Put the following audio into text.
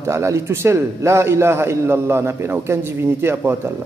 Ta'ala, li tousel, la ilaha illallah, napa okenn divinite apar Allah.